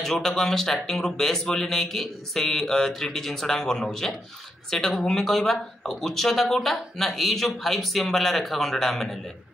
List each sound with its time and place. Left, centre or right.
0.0 s speech: centre